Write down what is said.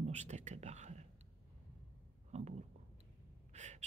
Steckelbacher w Hamburgu.